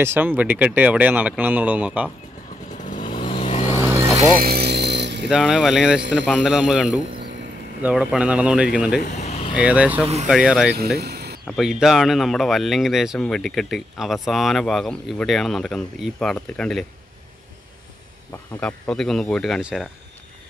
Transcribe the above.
ദേശം വെടിക്കെട്ട് എവിടെയാണ് നടക്കണമെന്നുള്ളത് നോക്കാം. അപ്പോൾ ഇതാണ് വല്ലങ്ങി ദേശത്തിന്റെ പന്തൽ നമ്മൾ കണ്ടു. ഇതവിടെ പണി നടന്നുകൊണ്ടിരിക്കുന്നുണ്ട്, ഏകദേശം കഴിയാറായിട്ടുണ്ട്. അപ്പോൾ ഇതാണ് നമ്മുടെ വല്ലങ്ങി ദേശം വെടിക്കെട്ട് അവസാന ഭാഗം ഇവിടെയാണ് നടക്കുന്നത്, ഈ പാടത്ത് കണ്ടില്ലേ. നമുക്ക് അപ്പുറത്തേക്കൊന്ന് പോയിട്ട് കാണിച്ചു തരാം.